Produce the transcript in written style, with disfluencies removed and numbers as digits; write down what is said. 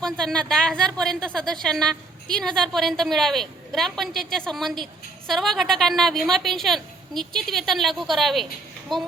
सरपंचांना 10,000पर्यंत, सदस्यांना 3,000पर्यंत मिळावे. ग्रामपंचायतच्या संबंधित सर्व घटकांना विमा, पेन्शन, निश्चित वेतन लागू करावे. मुंबई.